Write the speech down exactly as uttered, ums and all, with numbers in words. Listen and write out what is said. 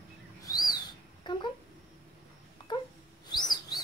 Come, come. Come.